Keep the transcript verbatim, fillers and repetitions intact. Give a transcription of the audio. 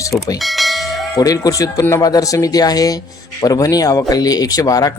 रुपये. पुढील कृषी उत्पन्न बाजार समिती आहे परभणी. आवक आली एकशे बारा.